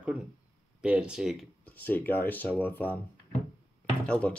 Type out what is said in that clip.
Couldn't bear to see it go, so I've held on to